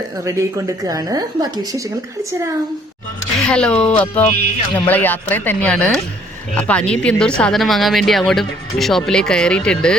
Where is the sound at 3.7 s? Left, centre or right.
Left.